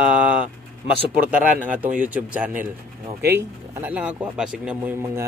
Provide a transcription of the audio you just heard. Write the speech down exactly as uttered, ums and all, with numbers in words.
Masuportaran ang atong YouTube channel. Okay? Ana lang ako, basig na mo yung mga.